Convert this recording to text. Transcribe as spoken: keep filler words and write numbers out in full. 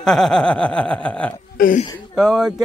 ¿Cómo que?